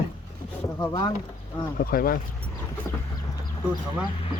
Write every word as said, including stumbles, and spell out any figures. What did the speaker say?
แล้วเขาวางอ่า ค่อยๆว่าง ตูดเข้ามา